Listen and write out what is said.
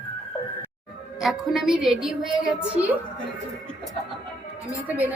এখন আমি রেডি হয়ে গেছি। আমি একটা।